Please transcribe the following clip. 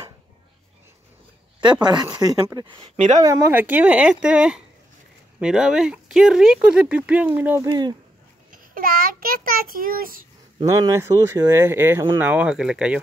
Te paraste siempre. Mira, ve, amor, aquí ve este, ve. Mira, ve, qué rico ese pipián, mira, ve. Mira que está sucio. No, no es sucio, es una hoja que le cayó.